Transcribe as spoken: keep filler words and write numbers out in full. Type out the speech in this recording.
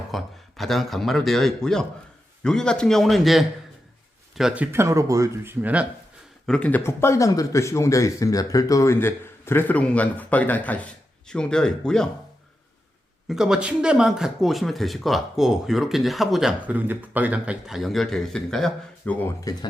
에어컨, 바닥은 강마로 되어 있고요. 여기 같은 경우는 이제 제가 뒤편으로 보여주시면은 이렇게 이제 붙박이장들이 또 시공되어 있습니다. 별도로 이제 드레스룸 공간도 붙박이장이 다 시공되어 있고요. 그러니까 뭐 침대만 갖고 오시면 되실 것 같고, 이렇게 이제 하부장 그리고 이제 붙박이장까지 다 연결되어 있으니까요. 요거 괜찮.